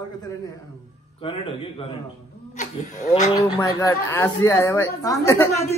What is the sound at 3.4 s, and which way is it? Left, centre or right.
Speech, centre.